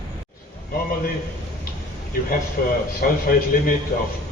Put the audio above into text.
Normally, you have a sulfate limit of